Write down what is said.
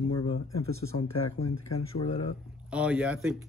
More of an emphasis on tackling to kind of shore that up. Oh, yeah, I think